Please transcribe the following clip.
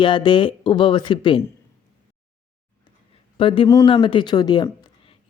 ചെയ്യാതെ ഉപവസിപ്പിൻ. 13-ാമത്തെ ചോദ്യം.